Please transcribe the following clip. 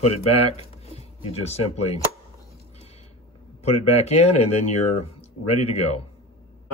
Put it back, you just simply put it back in and then you're ready to go.